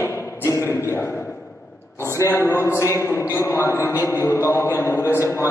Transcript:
जिक्र किया। उसने अनुरोध से कुंती और माद्री ने देवताओं के अनुग्रह से 5